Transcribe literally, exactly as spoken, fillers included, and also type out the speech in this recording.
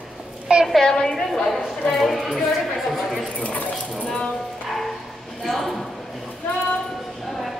Hey Sam, are you doing luggage today? Did you already bring up luggage? No. No? No? Okay.